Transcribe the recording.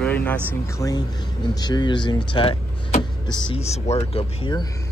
Very nice and clean. Interior's intact. The seats work up here.